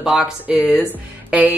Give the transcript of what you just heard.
The box is a